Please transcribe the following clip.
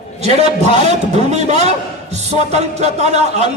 જેણે ભારત ભૂમિમાં સ્વતંત્રતાના.